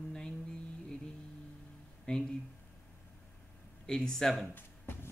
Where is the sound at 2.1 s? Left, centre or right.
Left.